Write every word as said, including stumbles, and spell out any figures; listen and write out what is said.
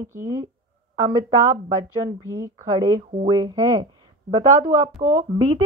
कि अमिताभ बच्चन भी खड़े हुए हैं। बता दूं आपको, बीते।